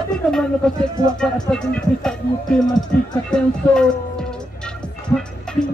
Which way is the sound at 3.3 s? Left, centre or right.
Centre.